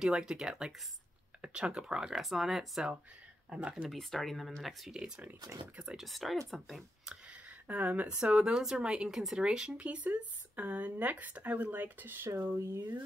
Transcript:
Do like to get like a chunk of progress on it, so I'm not going to be starting them in the next few days or anything because I just started something. So those are my InConsideration pieces. Next, I would like to show you.